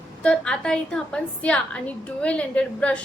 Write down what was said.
तर आता इथं आपण स्या आणि dual ended brush.